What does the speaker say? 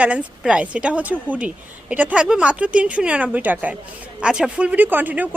Challenge price. এটা হচ্ছে hoodie, এটা থাকবে মাত্র 399 টাকায়। আচ্ছা, full video continue.